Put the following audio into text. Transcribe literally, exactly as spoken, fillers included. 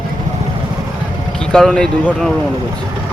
কী কারণে এই দুর্ঘটনা বলে মনে করছে?